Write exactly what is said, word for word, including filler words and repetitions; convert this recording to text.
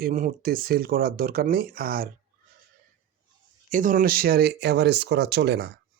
এই মুহূর্তে সেল করার দরকার নেই। আর এ ধরনের শেয়ারে অ্যাভারেজ করা চলে না।